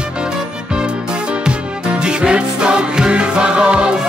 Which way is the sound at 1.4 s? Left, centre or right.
Centre.